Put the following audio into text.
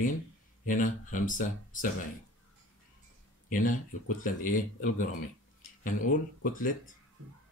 هنا 75، هنا الكتلة الايه الجرامية. هنقول كتلة.